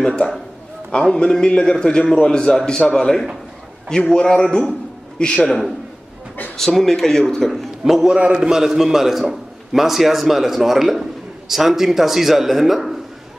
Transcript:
መጣ። አሁን ምን የሚል ነገር ተጀምሯል? እዛ አዲስ አበባ ላይ ይወራረዱ ይሸለሙ። ስሙን የቀየሩት። መወራረድ ማለት ምን ማለት ነው? ማስያዝ ማለት ነው አይደለ? ሳንቲም ታስይዛለህና።